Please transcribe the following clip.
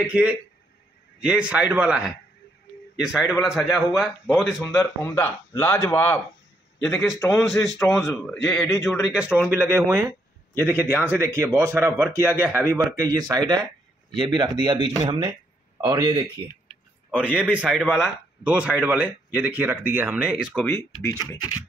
देखिए ये साइड वाला है, ये साइड वाला सजा हुआ है, बहुत ही सुंदर, उम्दा, लाजवाब। ये देखिए स्टोन से स्टोन्स, ये एडी ज्वेलरी के स्टोन भी लगे हुए हैं। ये देखिए ध्यान से देखिए, बहुत सारा वर्क किया गया, हैवी वर्क के ये साइड है, ये भी रख दिया बीच में हमने। और ये देखिए, और ये भी साइड वाला, दो साइड वाले ये देखिए रख दिया हमने इसको भी बीच में।